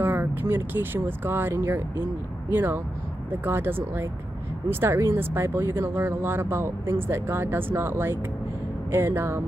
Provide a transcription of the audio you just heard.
Communication with God and you know, that God doesn't like. When you start reading this Bible, you're going to learn a lot about things that God does not like. And